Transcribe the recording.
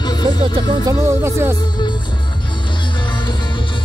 Sergio Chacón, saludos, gracias.